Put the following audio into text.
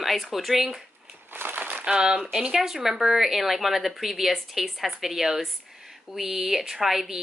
Ice cold drink. And you guys remember in like one of the previous taste test videos, we tried the